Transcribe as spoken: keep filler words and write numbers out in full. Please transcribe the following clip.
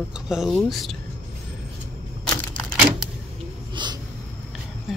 Closed.